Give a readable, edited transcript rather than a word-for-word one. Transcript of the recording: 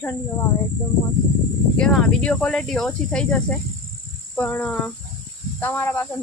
ઠંડી હવા આવે એકદમ મસ્ત. કેમાં વિડીયો ક્વોલિટી ઓછી થઈ જશે, પણ તમારા પાસે.